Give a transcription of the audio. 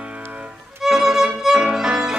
(no speech)